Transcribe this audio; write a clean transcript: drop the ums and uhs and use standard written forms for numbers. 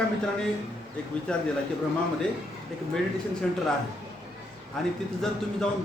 मित्राने एक विचार दिला की ब्रह्मामध्ये एक मेडिटेशन सेंटर आहे आणि तिथं जर तुम्ही जाऊन.